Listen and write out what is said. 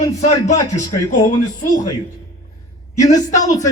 Цар-батюшка, якого вони слухають. І не стало.